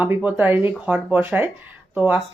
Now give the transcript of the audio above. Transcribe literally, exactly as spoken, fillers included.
বিপত্তারিণী ঘট বসায়। তো আজকে।